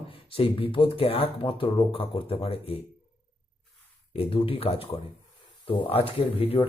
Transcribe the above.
সেই বিপদকে একমাত্র রক্ষা করতে পারে এ। দুটি কাজ করে। তো আজকের ভিডিও।